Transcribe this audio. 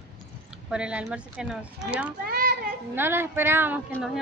Por el almuerzo que nos dio. No lo esperábamos que nos